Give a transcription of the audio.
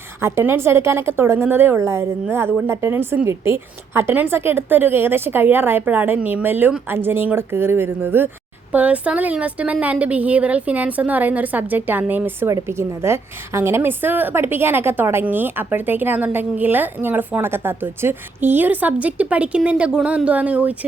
Attendance എടുക്കാനൊക്കെ തുടങ്ങുന്നതേ ഉള്ളായിരുന്നു. അതുകൊണ്ട് അറ്റൻഡൻസും കിട്ടി. അറ്റൻഡൻസ് ഒക്കെ എടുത്തൊരു ഏകദേശം കഴിയാറായപ്പോഴാണ് നിമലും അഞ്ജനയും കൂടെ കയറി വരുന്നത്. Personal investment and behavioural finance എന്ന് പറയുന്ന ഒരു സബ്ജക്റ്റാണ് മിസ്സ് പഠിപ്പിക്കുന്നത്. അങ്ങനെ മിസ്സ് പഠിപ്പിക്കാനൊക്കെ തുടങ്ങി. അപ്പോഴത്തേക്കിനാണെന്നുണ്ടെങ്കിൽ ഞങ്ങൾ ഫോണൊക്കെ താത്തു വെച്ച്. ഈ ഒരു സബ്ജക്റ്റ് പഠിക്കുന്നതിന്റെ ഗുണം എന്തുവാന്ന് ചോദിച്ചു.